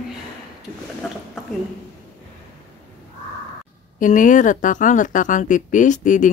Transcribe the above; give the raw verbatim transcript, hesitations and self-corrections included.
Juga ada retak ini. Ini retakan-retakan tipis di dinding.